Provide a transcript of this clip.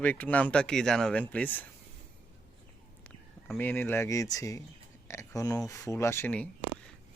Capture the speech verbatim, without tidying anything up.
একটু নামটা কি জানাবেন প্লিজ। আমি এনে লাগিয়েছি, এখনও ফুল আসেনি।